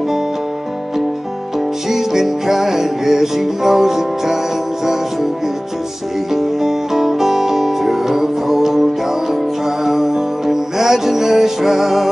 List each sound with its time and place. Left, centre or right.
1.9 s music: centre
6.3 s music: centre
9.8 s music: centre